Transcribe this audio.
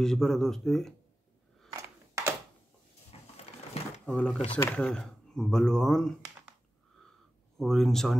पर है दोस्तों। अगला कैसेट है बलवान और इंसान।